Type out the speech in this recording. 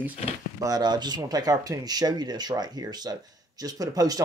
But I just want to take the opportunity to show you this right here. So just put a post